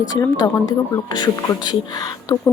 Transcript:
গেছিলাম, তখন থেকে ব্লগটা শ্যুট করছি। তো।